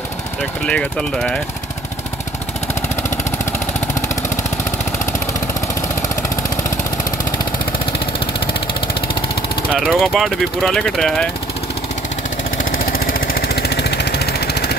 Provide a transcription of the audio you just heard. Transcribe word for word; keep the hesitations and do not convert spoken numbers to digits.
Tractor लेकर चल रहा है। हैरो का बाढ़ भी पूरा लेकर रहा है।